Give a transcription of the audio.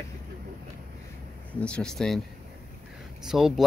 Interesting. It's all black.